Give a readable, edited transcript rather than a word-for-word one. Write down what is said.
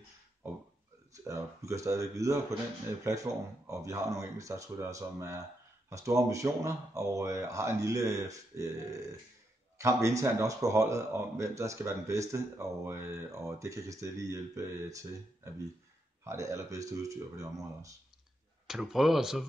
Og bygger stadigvæk videre på den platform, og vi har nogle enkeltstartsryttere, som har store ambitioner og har en lille kamp internt også på holdet om, hvem der skal være den bedste, og det kan Castelli hjælpe til, at vi har det allerbedste udstyr på det område også. Kan du prøve at så